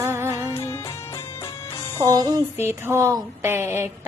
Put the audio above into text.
ย คงสิท้องแตกต